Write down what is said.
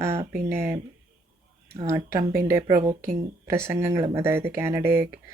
പിന്നെ ട്രംപിന്റെ പ്രൊവോക്കിംഗ് പ്രസംഗങ്ങളും, അതായത് കാനഡയെ